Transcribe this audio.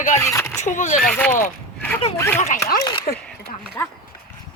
제가 아직 초보자라서 학교 못 올라가요. 죄송합니다.